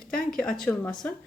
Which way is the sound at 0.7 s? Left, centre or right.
Left.